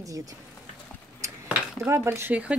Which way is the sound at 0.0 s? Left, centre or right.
Right.